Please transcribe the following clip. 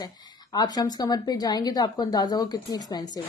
आप शम्स कमर पे जाएंगे तो आपको अंदाजा हो कितनी एक्सपेंसिव।